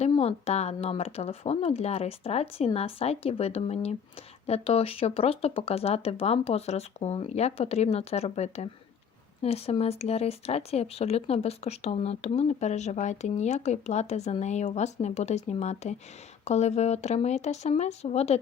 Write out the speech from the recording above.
Та номер телефону для реєстрації на сайті Видумані, для того, щоб просто показати вам по зразку, як потрібно це робити. СМС для реєстрації абсолютно безкоштовно, тому не переживайте, ніякої плати за неї у вас не буде знімати. Коли ви отримаєте СМС, вводите.